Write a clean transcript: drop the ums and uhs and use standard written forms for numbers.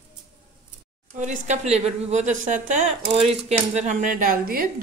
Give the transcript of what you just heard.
और इसका फ्लेवर भी बहुत अच्छा आता है। और इसके अंदर हमने डाल दिए।